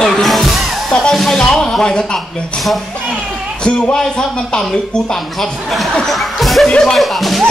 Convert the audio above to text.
ต่อไปใครร้องอะครับ ไหวจะต่ำเลย ครับ คือไหว้ครับมันต่ำหรือกูต่ำครับ ไม่พี่ไหวต่ำ.